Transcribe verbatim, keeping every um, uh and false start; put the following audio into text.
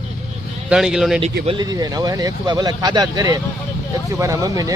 ત્રણ કિલોની ડીકી ભરી લીધી છે ને હવે એને એકસુભાઈ ભલે ખાધા જ કરે, એકસુભાઈના મમ્મીને.